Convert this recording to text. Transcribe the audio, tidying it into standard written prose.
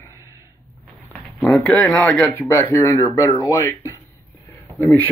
Okay, now I got you back here under a better light. Let me show